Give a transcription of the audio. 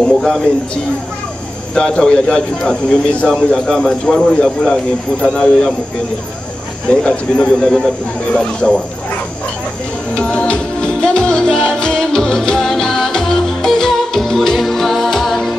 Omugambe nti taata we yali atunyumizaamu, yagamba nti waliwo yagulanga empuuta n'ayoya mukene, naye kati bino byonna byonna tubimwebaliza wano.